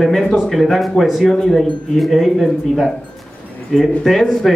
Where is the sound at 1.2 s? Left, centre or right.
Centre.